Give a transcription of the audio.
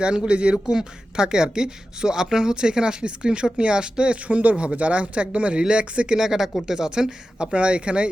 ডিজাইনগুলি যে এরকম থাকে আর কি। সো আপনারা হচ্ছে এখানে আসলে স্ক্রিনশট নিয়ে আসলে সুন্দরভাবে, যারা হচ্ছে একদম রিল্যাক্সে কেনাকাটা করতে চাচ্ছেন আপনারা এখানে।